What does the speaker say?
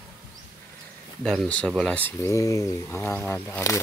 Dan sebelah sini ada aliran.